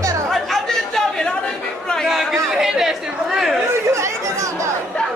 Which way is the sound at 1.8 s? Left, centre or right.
Centre.